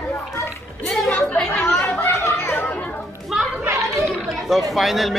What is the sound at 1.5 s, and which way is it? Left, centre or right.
Chatter, left.